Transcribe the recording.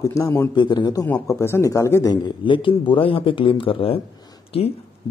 इतना अमाउंट पे करेंगे तो हम आपका पैसा निकाल के देंगे। लेकिन बुरा यहाँ पे क्लेम कर रहा है कि